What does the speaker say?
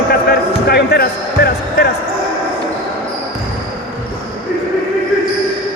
Kacper, szukają teraz, teraz, teraz.